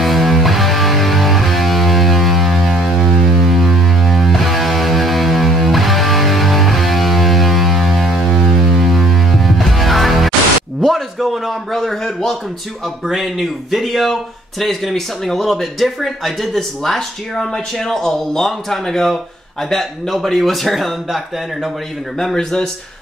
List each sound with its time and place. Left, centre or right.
0.0 s music: centre
10.8 s a sound: centre
13.0 s speech: centre
22.2 s speech: centre